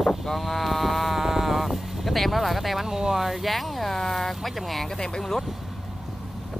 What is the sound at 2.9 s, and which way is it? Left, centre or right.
Speech, centre.